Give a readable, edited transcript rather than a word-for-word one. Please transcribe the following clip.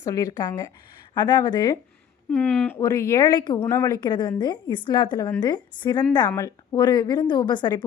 சொல்லியிருக்காங்க. அதாவது ஒரு ஏழைக்கு உணவளிக்கிறது வந்து இஸ்லாத்தில் வந்து சிறந்த அமல். ஒரு விருந்து உபசரிப்பு.